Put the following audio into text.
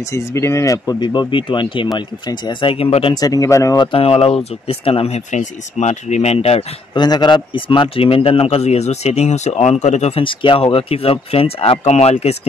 इस वीडियो में मैं आपको Vivo V20 mobile के फ्रेंड्स ऐसा एक इंपॉर्टेंट सेटिंग के बारे में बताने वाला हूँ जो इसका नाम है friends smart reminder. तो फ्रेंड्स अगर आप स्मार्ट रिमाइंडर नाम का जो ये जो सेटिंग है उसे ऑन करें तो फ्रेंड्स क्या होगा कि जब फ्रेंड्स आपका मोबाइल के स्क्रीन